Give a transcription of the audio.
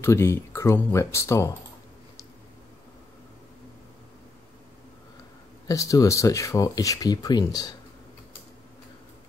To the Chrome Web Store. Let's do a search for HP Print.